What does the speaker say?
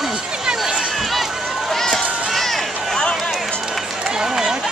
I don't like.